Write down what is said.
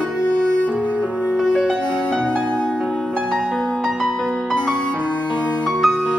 (no speech)